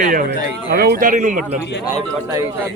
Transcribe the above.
હવે ઉતારીનું મતલબ છે. પટાઈ.